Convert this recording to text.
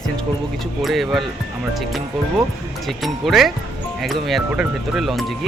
Change করবো কিছু করে এবার আমরা চেক ইন করবো। চেক ইন করে একদম এয়ারপোর্টের ভেতরে লঞ্চে গিয়ে।